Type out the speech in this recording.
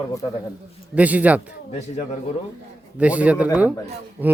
গরুটা দেখেন। দেশি জাত। দেশি জাতের গরু। দেশি জাতের গরু।